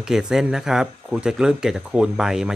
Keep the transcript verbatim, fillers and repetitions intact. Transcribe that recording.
เกตเส้นนะครับครูจะเริ่มแกะจากโคนใบมา